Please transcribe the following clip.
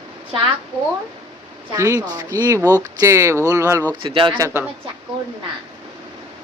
চা কর, চা কি কর। কি বকছে, ভুল ভাল বকছে, যাও চা করো। আমি তোমার চাকর না।